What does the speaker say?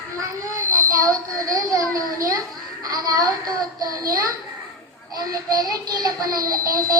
மனு கட்டை அவுத்து விடுன்னு சொன்னோடனையும் அதை அவுத்து விட்டோடனையும் ரெண்டு பேரும் கீழே போனாங்க. பேச.